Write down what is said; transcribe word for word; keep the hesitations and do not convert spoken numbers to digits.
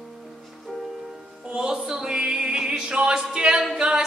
Услышь, стенка.